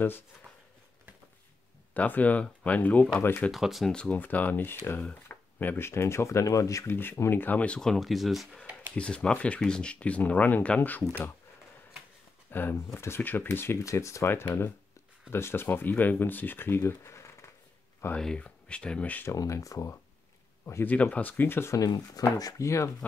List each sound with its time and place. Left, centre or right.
2.0 s speech: left
3.5 s speech: centre
3.9 s speech: centre; by 6.9 s left
6.9 s speech: left; by 8.5 s centre
8.9 s speech: centre
12.4 s a sound: left
12.7 s speech: left
13.8 s speech: left
18.1 s speech: centre
19.3 s speech: left
20.8 s speech: left
21.7 s speech: left
22.6 s speech: left